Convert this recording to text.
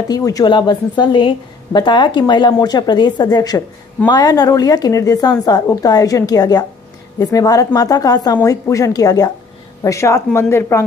उज्ज्वला बंसल ने बताया कि महिला मोर्चा प्रदेश अध्यक्ष माया नरोलिया के निर्देशानुसार उक्त आयोजन किया गया, जिसमें भारत माता का सामूहिक पूजन किया गया। पश्चात मंदिर